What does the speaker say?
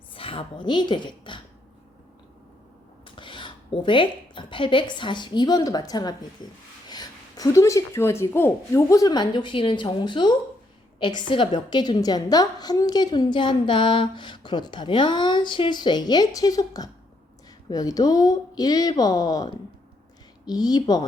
4번이 되겠다. 842번도 마찬가지지. 부등식 주어지고 요것을 만족시키는 정수 x가 몇 개 존재한다? 한 개 존재한다. 그렇다면 실수 a의 최소값. 여기도 1번, 2번.